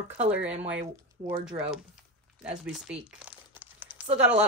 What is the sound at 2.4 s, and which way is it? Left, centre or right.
Crumpling, centre.